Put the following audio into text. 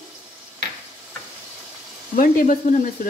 1 tablespoon हमने।